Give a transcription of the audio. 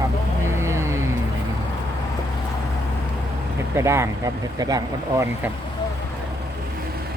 เห็ดกระด้างครับเห็ดกระด้างอ่อนๆครับ